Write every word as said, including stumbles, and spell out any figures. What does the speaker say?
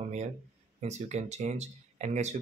From here, means you can change. And guys, you